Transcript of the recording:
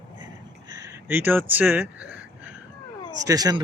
এইটা হচ্ছে স্টেশন।